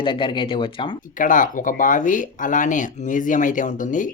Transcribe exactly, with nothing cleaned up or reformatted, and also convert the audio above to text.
దగ్గరికి అయితే వచ్చాం. ఇక్కడ ఒక బావి అలానే మ్యూజియం అయితే ఉంటుంది.